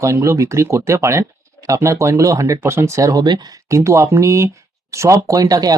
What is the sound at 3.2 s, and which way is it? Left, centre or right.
Speech, right.